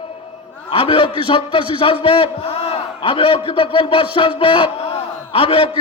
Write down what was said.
আমিও কি সন্ত্রাসী সাজবো? আমিও কি দখলবাজ সাজবো? আমিও কি?